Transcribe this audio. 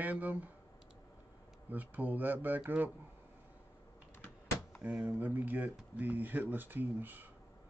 Random. Let's pull that back up. And let me get the hitless teams.